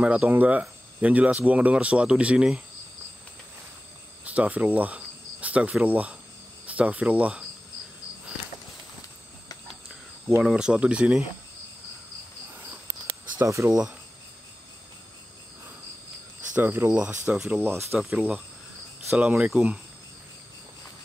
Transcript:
Kamera atau enggak. Yang jelas gua ngedengar sesuatu di sini. Astagfirullah, astagfirullah, astagfirullah. Gua denger sesuatu di sini. Astagfirullah. Astagfirullah, astagfirullah, astagfirullah. Assalamualaikum.